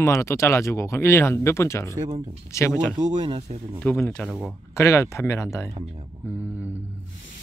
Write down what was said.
또 잘라주고. 그럼 1년에 한 몇 번 자르고? 세 번 정도. 세 번 잘라. 두 번이나 세 번 정도. 두 번 자르고. 그래가 판매를 한다. 판매하고.